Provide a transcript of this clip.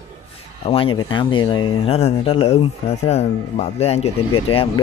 Ông anh ở Việt Nam thì rất là ưng, rất là bảo với anh chuyển tiền Việt cho em cũng được.